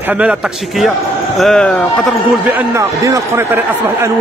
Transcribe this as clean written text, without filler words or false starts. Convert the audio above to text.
حملات تكتيكية. نقدر نقول بان دينا القنيطري أصبح الآن.